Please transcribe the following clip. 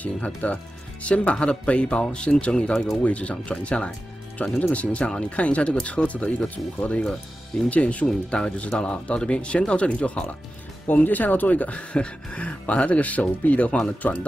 它的先把它的背包先整理到一个位置上，转下来，转成这个形象啊。你看一下这个车子的一个组合的一个零件数，你大概就知道了啊。到这边先到这里就好了。我们接下来要做一个，把它这个手臂的话呢转到。